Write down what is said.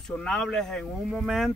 Solucionables en un momento.